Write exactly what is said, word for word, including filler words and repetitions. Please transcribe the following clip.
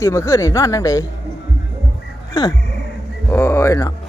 ตีเมื่อคืนนี่นอนจังได โอ้ยเนาะ